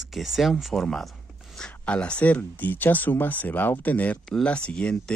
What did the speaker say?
Que se han formado. Al hacer dicha suma se va a obtener la siguiente.